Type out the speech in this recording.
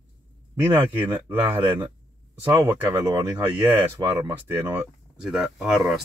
Minäkin lähden. Sauvakävely on ihan jees varmasti, en oo sitä harrastanut.